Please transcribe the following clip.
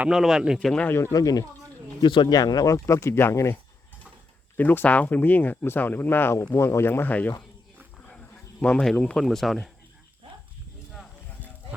ามเนาะแล้วว่านี่เถียงหน้าอยู่เราอยู่นี่ อยู่สวนยางแล้วเรากรีดยางอยู่นี่ เป็นลูกสาวเป็นผู้หญิงอะมื้อเช้านี่เพิ่นมาเอาม่วงเอาหยังมาให้อยู่ มาให้ลุงพลมื้อเช้านี่